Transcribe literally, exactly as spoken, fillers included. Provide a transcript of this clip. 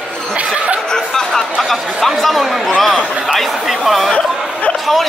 아까 그 쌈 싸먹는 거랑 이 rice paper랑은 차원이.